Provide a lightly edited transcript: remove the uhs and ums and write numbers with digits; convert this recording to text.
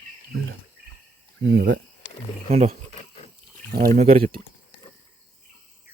അതെ, കണ്ടോ, ആ അയിമക്കറി ചുറ്റി.